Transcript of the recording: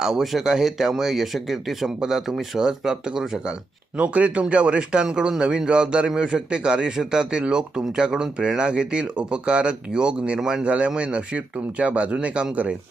आवश्यक आहे. त्यामुळे यशकीर्ती संपदा तुम्ही सहज प्राप्त करू शकाल. नोकरीत तुमच्या वरिष्ठांकडून नवीन जबाबदारी मिळू शकते. कार्यक्षेत्रातील लोक तुमच्याकडून प्रेरणा घेतील. उपकारक योग निर्माण झाल्यामुळे नशीब तुमच्या बाजूने काम करेल.